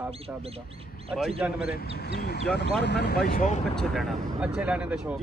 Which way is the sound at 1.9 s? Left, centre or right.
Left.